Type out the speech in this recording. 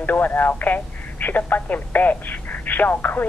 Daughter, okay? She's a fucking bitch. She don't clean.